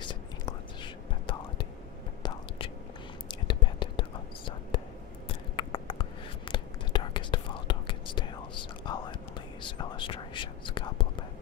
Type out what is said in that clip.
In English mythology, Independent on Sunday. The darkest of all Tolkien's tales, Alan Lee's illustrations complement.